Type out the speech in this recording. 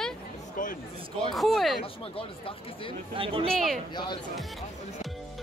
Es ist golden. Es ist golden. Cool. Hast du schon mal ein goldenes Dach gesehen? Nee. Ja, also.